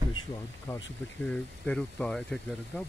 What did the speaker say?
Şu an karşıdaki Berut Dağı eteklerinde.